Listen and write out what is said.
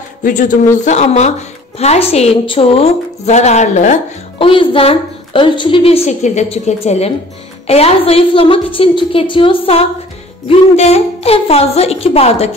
Vücudumuzda ama her şeyin çoğu zararlı. O yüzden ölçülü bir şekilde tüketelim. Eğer zayıflamak için tüketiyorsak günde en fazla 2 bardak.